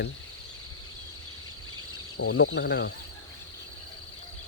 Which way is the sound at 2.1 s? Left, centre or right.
Left.